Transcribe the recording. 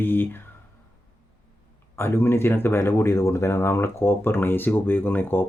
ഈ അലൂമിനിയത്തിനൊക്കെ വില കൂടിയത് കൊണ്ട് തന്നെ നമ്മൾ കോപ്പറിന്, AC ഉപയോഗിക്കുന്ന ഈ.